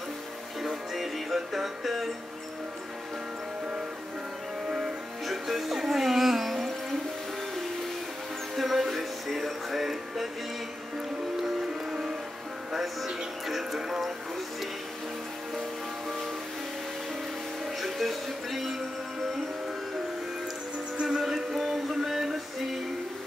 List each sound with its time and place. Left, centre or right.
0.6 s music: centre
4.6 s music: centre
5.2 s music: centre
8.5 s music: centre
12.8 s music: centre
13.7 s music: centre
17.7 s speech: centre
21.1 s music: centre